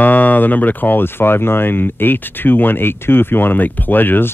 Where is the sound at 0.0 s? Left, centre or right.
Left.